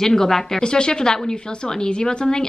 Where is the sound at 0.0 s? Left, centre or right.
Centre.